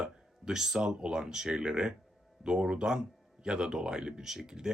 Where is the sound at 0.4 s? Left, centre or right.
Centre.